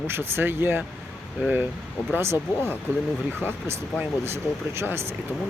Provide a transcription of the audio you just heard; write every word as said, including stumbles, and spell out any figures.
Що це є е, образа Бога, коли ми в гріхах приступаємо до святого причастя. І тому